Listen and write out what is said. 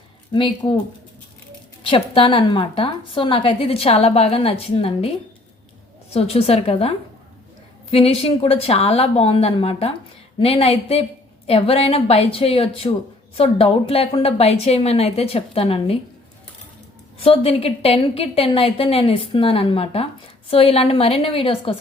మీకు చెప్తానన్నమాట. సో నాకైతే ఇది చాలా బాగా నచ్చిందండి. సో చూసారు కదా, ఫినిషింగ్ కూడా చాలా బాగుందన్నమాట. నేనైతే ఎవరైనా బై చేయొచ్చు, సో డౌట్ లేకుండా బై చేయమని అయితే చెప్తానండి. సో దీనికి 10కి 10 అయితే నేను ఇస్తున్నాను అనమాట. సో ఇలాంటి మరిన్ని వీడియోస్ కోసం.